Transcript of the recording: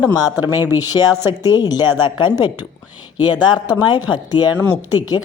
മാത്രമേ വിഷയാസക്തിയെ ഇല്ലാതാക്കാൻ പറ്റൂ. യഥാർത്ഥമായ ഭക്തിയാണ് മുക്തിക്ക്.